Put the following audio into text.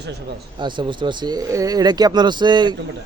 আচ্ছা, বুঝতে পারছি। এটা কি আপনার হচ্ছে?